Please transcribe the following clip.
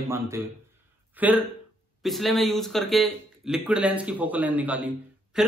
मानते हुए, फिर पिछले में यूज करके लिक्विड लेंस की फोकल लेंथ निकाली, फिर।